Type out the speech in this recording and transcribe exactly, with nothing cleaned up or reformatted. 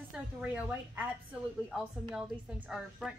This is their three oh eight. Absolutely awesome, y'all. These things are front.